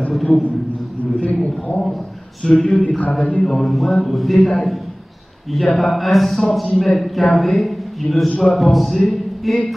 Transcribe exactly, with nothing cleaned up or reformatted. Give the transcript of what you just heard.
Photo vous, vous, vous le fait comprendre, ce lieu est travaillé dans le moindre détail. Il n'y a pas un centimètre carré qui ne soit pensé et